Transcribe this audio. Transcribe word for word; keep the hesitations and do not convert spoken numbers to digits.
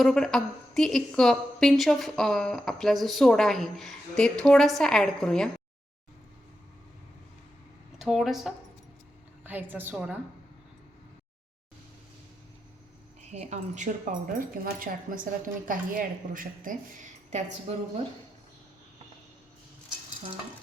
बरोबर अगदी एक पिंच ऑफ आपला जो सोडा आहे ते थोडासा ॲड करूया. थोडंसं खायचा सोडा, हे आमचूर पावडर किंवा चाट मसाला तुम्ही काही ॲड करू शकताय. त्याचबरोबर हा.